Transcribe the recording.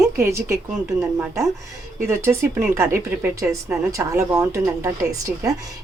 కేజీకి ఎక్కువ ఉంటుందన్నమాట. ఇది వచ్చేసి ఇప్పుడు నేను కర్రీ ప్రిపేర్ చేస్తున్నాను. చాలా బాగుంటుందంట టేస్టీగా.